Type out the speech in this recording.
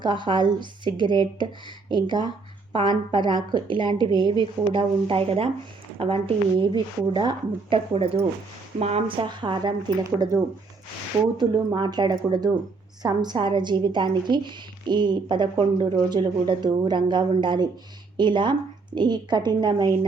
Alcohol, cigarette, ఇంకా pan Parag ఇలాంటివి ఏవి కూడా ఉంటాయి కదా, వంటివి ఏవి కూడా ముట్టకూడదు. మాంసాహారం తినకూడదు. బూతులు మాట్లాడకూడదు. సంసార జీవితానికి ఈ 11 రోజులు కూడా దూరంగా ఉండాలి. ఇలా ఈ కఠినమైన.